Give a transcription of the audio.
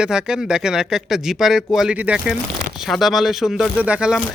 থাকেন। দেখেন এক একটা জিপারের কোয়ালিটি দেখেন, সাদা মালের সৌন্দর্য দেখালাম।